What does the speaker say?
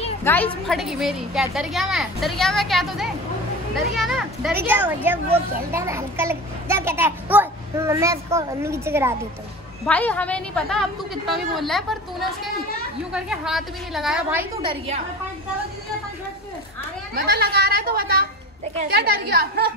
Guys फट गई मेरी। क्या डर गया मैं? डर गया मैं क्या तुझे? डर गया ना? डर गया। जब वो खेलता है ना हल्का लग, जब कहता है वो मैं उसको नीचे गिरा देता हूँ। भाई हमें नहीं पता अब तू कितना भी बोल रहा है, पर तूने उसके यूं करके हाथ भी नहीं लगाया भाई, तू डर गया। बता लगा रहा है तो बता क्या डर गया?